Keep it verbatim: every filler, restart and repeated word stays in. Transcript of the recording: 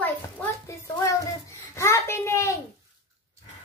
Like, what this world is happening?